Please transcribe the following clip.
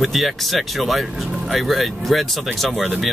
With the X6, you know, I read something somewhere that